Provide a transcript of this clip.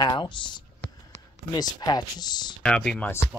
House. Miss Patches. That'll be my sponsor.